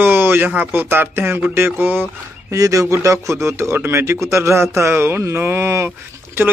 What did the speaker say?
तो यहाँ पर उतारते हैं गुड्डे को। ये देखो गुड्डा खुद ऑटोमेटिक उतर रहा था। ओ नो, चलो।